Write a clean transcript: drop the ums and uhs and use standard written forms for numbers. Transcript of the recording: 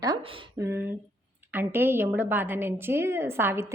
అంటే యముడి బాధ నుంచి సావిత్రి.